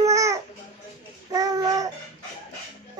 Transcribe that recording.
Mama.